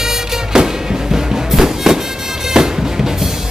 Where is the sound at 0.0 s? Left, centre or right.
Centre.